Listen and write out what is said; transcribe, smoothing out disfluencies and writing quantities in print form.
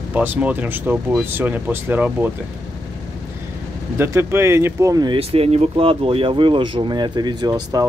Посмотрим, что будет сегодня после работы. ДТП я не помню, если я не выкладывал, я выложу, у меня это видео осталось.